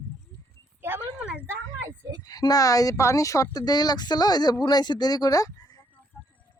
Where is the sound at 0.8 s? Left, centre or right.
Right.